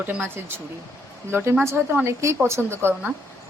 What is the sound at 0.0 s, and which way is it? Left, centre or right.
Speech, right.